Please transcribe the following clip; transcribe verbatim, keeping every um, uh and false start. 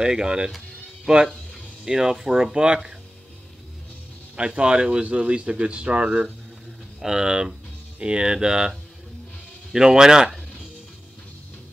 Leg on it. But, you know, for a buck, I thought it was at least a good starter. Um, and, uh, you know, why not?